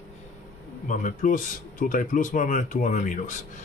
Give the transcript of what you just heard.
Mamy plus, tutaj plus mamy, tu mamy minus.